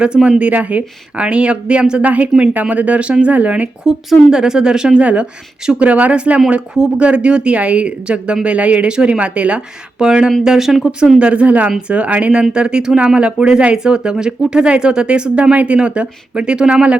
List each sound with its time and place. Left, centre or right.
0.0 s speech: right
0.5 s speech: right
2.0 s speech: right
3.8 s speech: centre
4.9 s speech: right
10.1 s speech: centre
11.2 s speech: right